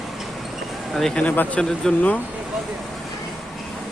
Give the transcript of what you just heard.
আর এখানে বাচ্চাদের জন্য।